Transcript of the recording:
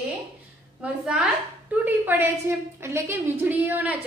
વરસાદ તૂટી પડે છે. એટલે કે વીજળીઓના.